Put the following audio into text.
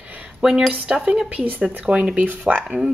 When you're stuffing a piece that's going to be flattened,